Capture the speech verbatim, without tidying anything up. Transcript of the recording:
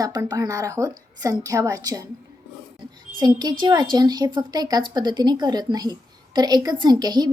आपण पाहणार आहोत संख्या वाचन. संख्येचे वाचन हे फक्त एकाच पद्धतीने करत नाहीत, तर एकच संख्या ही.